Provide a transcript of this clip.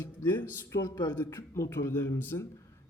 Storperde tüp motorlarımızın.